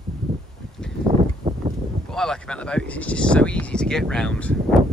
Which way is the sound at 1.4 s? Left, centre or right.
Centre.